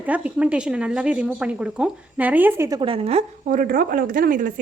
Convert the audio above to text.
பிக்மெண்டேஷனை நல்லாவே ரிமூவ் பண்ணி கொடுக்கும். நிறைய சேர்த்தக்கூடாதுங்க, ஒரு ட்ராப் அளவுக்கு தான் நம்ம இதில்.